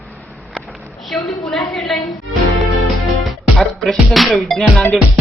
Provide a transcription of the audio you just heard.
शेवटी पुन्हा हेडलाईन्स. आज कृषीतंत्र विज्ञान नांदेड.